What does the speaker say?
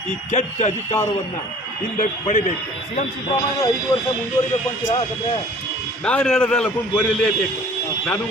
ಈ ಕೆಟ್ಟ ಅಧಿಕಾರವನ್ನ ಹಿಂದಕ್ಕೆ ಪಡಿಬೇಕು. ಸಿಎಂ ಸಿದ್ದರಾಮಯ್ಯ 5 ವರ್ಷ ಮುಂದುವರಿಬೇಕು ಅಂತೀರಾ ಹಾಗಾದ್ರೆ? ನಾನು ಹೇಳೋದಲ್ಲ, ಮುಂದುವರಿಲೇಬೇಕು. ನಾನು.